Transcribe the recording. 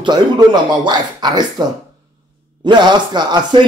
Even though na my wife, arrest am. Me I ask her, I send.